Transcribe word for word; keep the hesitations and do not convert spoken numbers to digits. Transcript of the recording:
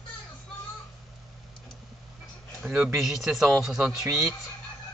Le B J C cent soixante-huit.